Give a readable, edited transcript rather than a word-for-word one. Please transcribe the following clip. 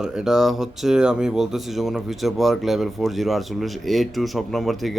এটা হচ্ছে আমি বলতেছি Jamuna future park level 4 048 A2 shop number থেকে।